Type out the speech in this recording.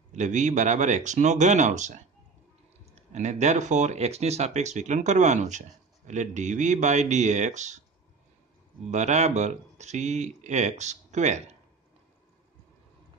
એટલે વી બરાબર એક્સનો ઘન આવશે અને ધેરફોર એક્સની સાપેક્ષ વિકલન કરવાનું છે, એટલે ડીવી બાય ડીએક્સ બરાબર three x square.